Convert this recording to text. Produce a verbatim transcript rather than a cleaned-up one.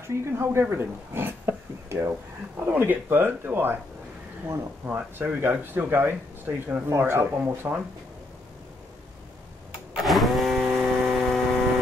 You can hold everything. Girl. I don't want to get burnt, do I? Why not? Right, so here we go. Still going. Steve's going to fire it up one more time.